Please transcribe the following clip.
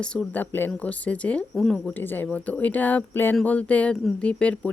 সুরদা plan করছে যে ঊনকোটি যাইব। তো এটা প্ল্যান বলতে দ্বীপের।